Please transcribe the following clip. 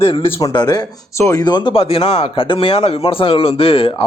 Release பண்ணுறாரு. So இது வந்து பார்த்தீங்கன்னா கடுமையான விமர்சனங்கள் வந்து.